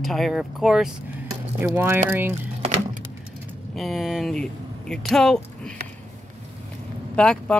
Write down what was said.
Tire, of course, your wiring, and your tote. Back bumper.